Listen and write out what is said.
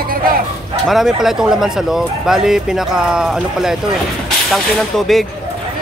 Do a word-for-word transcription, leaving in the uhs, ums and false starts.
Marami pala itong laman sa loob. Bali, pinaka ano pala ito eh. Tangke ng tubig.